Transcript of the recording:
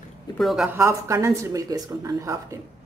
ఇప్పుడు ఒక half condensed milk వేసుకుంటున్నాను, హాఫ్ టీమ్.